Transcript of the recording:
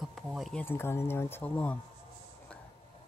Good boy. He hasn't gone in there in so long.